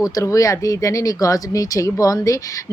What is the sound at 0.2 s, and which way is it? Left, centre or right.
Speech, left.